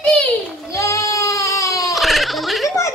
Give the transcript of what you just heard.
Yay! The reason why